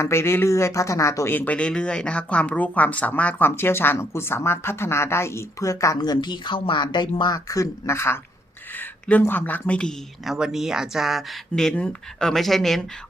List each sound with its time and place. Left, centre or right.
0.0 s speech: left
1.3 s speech: left
1.5 s speech: centre; by 6.0 s left
6.0 s speech: left
7.3 s speech: left
8.7 s speech: left
10.2 s speech: centre